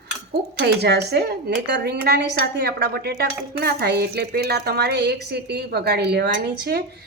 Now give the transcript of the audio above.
Cook થઈ જશે, નહીંતર રીંગણાની સાથે આપણા બટેટા કૂક ના થાય, એટલે પહેલાં તમારે એક સીટી વગાડી લેવાની છે.